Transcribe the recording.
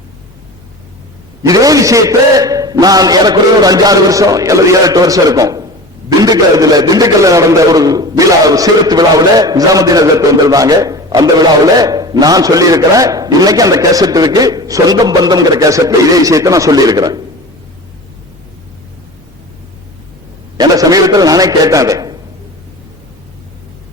இதே விஷயத்தை நான் ஏறக்குறைய ஒரு 5-6 வருஷம் அல்லது 7-8 வருஷம் இருக்கும், திண்டுக்கல்ல நடந்த ஒரு விழா, சீரத்து விழாவுல நிசாமுத்தீன் ஹஸரத் வந்திருந்தாங்க. அந்த விழாவுல நான் சொல்லி இருக்கிறேன். இன்னைக்கு அந்த கேசட் இருக்கு, சொந்தம் பந்தம்ங்கிற கேசட்ல இதே விஷயத்தை நான் சொல்லி இருக்கிறேன். ஏன்னா சமீபத்தில் நானே கேட்டேன் அதை.